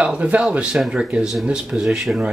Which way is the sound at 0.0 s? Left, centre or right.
Right.